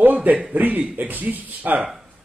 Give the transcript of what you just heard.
All that really exists are